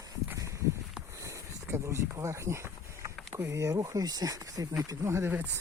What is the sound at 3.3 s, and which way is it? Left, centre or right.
Speech, right.